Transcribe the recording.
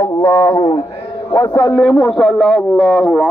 الله وسلم صلى الله.